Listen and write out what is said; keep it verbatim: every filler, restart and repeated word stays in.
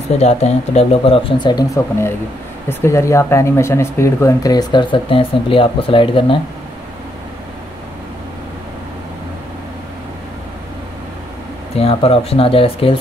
पे जाते हैं तो developer option settings open हो जाएगी। इसके ज़रिए आप एनिमेशन स्पीड को इंक्रीज़ कर सकते हैं। सिंपली आपको स्लाइड करना है तो यहाँ पर ऑप्शन आ जाएगा स्केल।